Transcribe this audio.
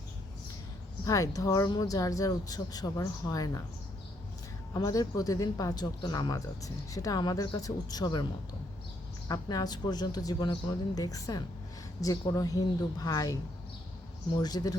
ভাই, ধর্ম যার যার, উৎসব সবার হয় না। আমাদের প্রতিদিন 5 ওয়াক্ত নামাজ আছে, সেটা আমাদের কাছে উৎসবের মতো। আপনি আজ পর্যন্ত জীবনে কোনোদিন দেখছেন যে কোনো হিন্দু ভাই মসজিদে?